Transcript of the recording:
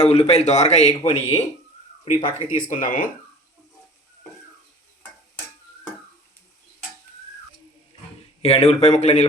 ఉల్లిపాయలు దోరగా ఏగిపోయినాయి. ఇప్పుడు ఈ పక్కకి తీసుకుందాము. ఇకండి ఉల్లిపాయ ముక్కలు.